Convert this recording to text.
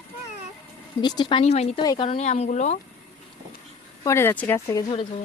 বৃষ্টির পানি হয়নি তো, এই কারণে আমগুলো পড়ে যাচ্ছে গাছ থেকে ঝরে ঝরে।